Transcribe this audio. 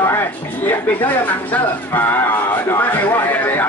Iya. Bisa ya mangsal. Cuma kéweh.